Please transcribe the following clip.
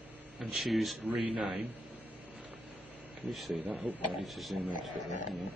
And choose rename. Can you see that? Oh, I need to zoom out a bit there.